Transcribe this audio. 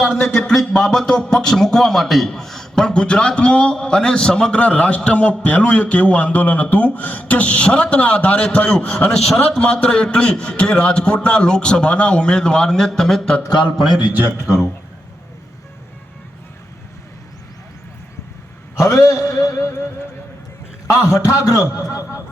કેટલીક બાબતો પક્ષ મૂકવા માટે, પણ ગુજરાતમાં અને સમગ્ર રાષ્ટ્રમાં પહેલું એક એવું આંદોલન હતું કે શરતના આધારે થયું, અને શરત માત્ર એટલી કે રાજકોટના લોકસભાના ઉમેદવારને તમે તત્કાલપણે રિજેક્ટ કરો. હવે આ હઠાગ્રહ.